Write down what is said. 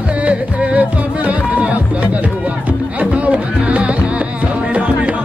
Eh, eh, Samina mina sangalewa. Akawa. Samina mina.